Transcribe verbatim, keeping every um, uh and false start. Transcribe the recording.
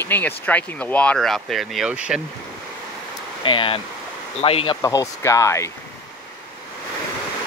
Lightning is striking the water out there in the ocean and lighting up the whole sky.